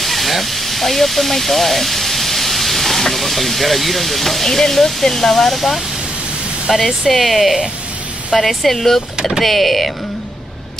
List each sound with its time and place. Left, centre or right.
0.0 s speech: centre